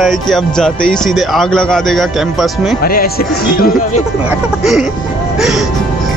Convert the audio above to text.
है कि अब जाते ही सीधे आग लगा देगा कैंपस में। अरे ऐसे कुछ नहीं होगा अभी।